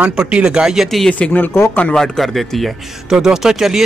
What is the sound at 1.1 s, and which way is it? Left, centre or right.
Speech, left.